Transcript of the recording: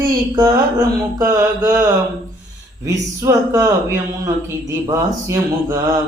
కారము కాగా విశ్వకావ్యమునకిది భాష్యముగా.